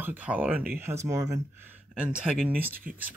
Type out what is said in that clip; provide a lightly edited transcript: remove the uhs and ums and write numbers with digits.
Color, and he has more of an antagonistic expression.